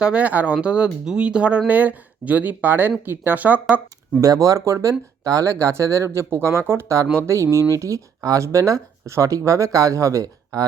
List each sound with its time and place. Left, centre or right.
0.0 s speech: centre
4.2 s speech: right